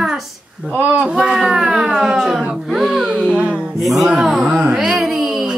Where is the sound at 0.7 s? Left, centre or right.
Right.